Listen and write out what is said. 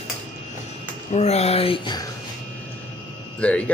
Right. There you go.